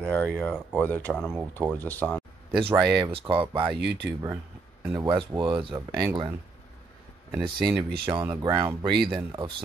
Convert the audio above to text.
Area, or they're trying to move towards the sun. This right here was caught by a YouTuber in the Westwoods of England, and it seemed to be showing the ground breathing of